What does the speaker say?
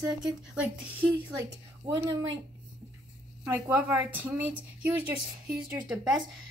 Second, like he, like one of my, like one of our teammates, he's just the best.